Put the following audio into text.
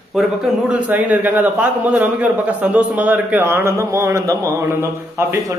ஒரு பக்கம் நூடுல்ஸ் வாங்கின்னு இருக்காங்க. அதை பார்க்கும்போது நமக்கே ஒரு பக்கம் சந்தோஷமா தான் இருக்கு. ஆனந்தம் ஆனந்தம் ஆனந்தம் அப்படின்னு சொல்லிட்டு.